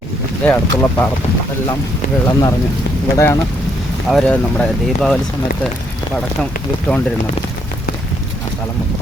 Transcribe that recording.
ഇതേ അടുത്തുള്ള പാടത്തെല്ലാം വെള്ളം നിറഞ്ഞു. ഇവിടെയാണ് അവർ നമ്മുടെ ദീപാവലി സമയത്ത് പടക്കം വിറ്റുകൊണ്ടിരുന്നത്. ആ സ്ഥലം മൊത്തം.